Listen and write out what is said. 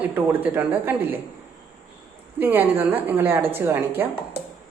ഇട്ട് കൊടുത്തിട്ടുണ്ട്, കണ്ടില്ലേ? ഇനി ഞാനിതൊന്ന് നിങ്ങളെ അടച്ച് കാണിക്കാം.